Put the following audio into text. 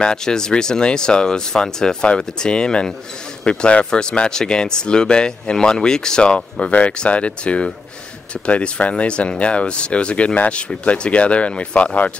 Matches recently, so it was fun to fight with the team, and we play our first match against Lube in 1 week, so we're very excited to play these friendlies. And yeah, it was a good match. We played together and we fought hard.